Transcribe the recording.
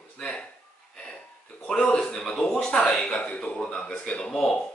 ですね。これをですね、どうしたらいいかというところなんですけども。